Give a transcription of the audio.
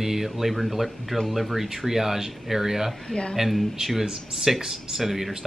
The labor and delivery triage area, and she was 6 centimeters.